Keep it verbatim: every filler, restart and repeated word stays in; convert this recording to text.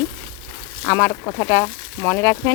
আমার কথাটা মনে রাখবেন।